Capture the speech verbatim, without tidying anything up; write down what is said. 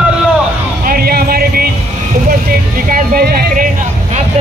और यह हमारे बीच उपस्थित विकास भाऊ ठाकरे, आप.